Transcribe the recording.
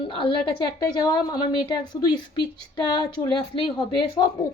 আল্লাহর কাছে একটাই চাওয়া, আমার মেয়েটার শুধু স্পিচটা চলে আসলেই হবে সব।